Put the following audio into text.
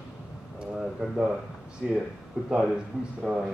Когда все пытались быстро.